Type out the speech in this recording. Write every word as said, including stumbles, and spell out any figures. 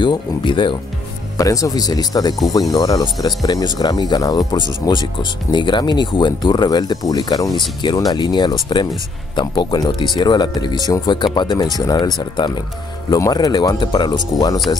Un video. Prensa oficialista de Cuba ignora los tres premios Grammy ganados por sus músicos. Ni Grammy ni Juventud Rebelde publicaron ni siquiera una línea de los premios. Tampoco el noticiero de la televisión fue capaz de mencionar el certamen. Lo más relevante para los cubanos es